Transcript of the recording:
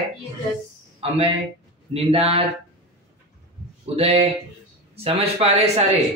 अमय, निनाद, उदय, समझ पा रहे सारे?